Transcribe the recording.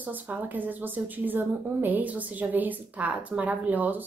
Pessoas falam que às vezes você utilizando um mês, você já vê resultados maravilhosos.